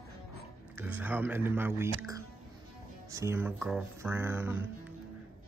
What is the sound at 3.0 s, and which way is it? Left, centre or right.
Speech, centre.